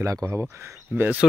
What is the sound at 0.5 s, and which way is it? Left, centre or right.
Speech, right.